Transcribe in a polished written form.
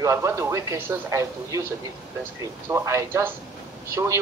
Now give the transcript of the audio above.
If I want to wait cases, I have to use a different script. So I just show you.